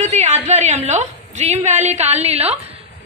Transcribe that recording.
ఆధ్వర్యంలో dream valley కాలనీలో.